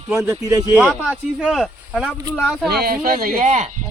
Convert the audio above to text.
ઉતરાણ જતી રહેશે. વાત સાચી છે અને આ બધું લાવ છે. અરે, શું જઈએ?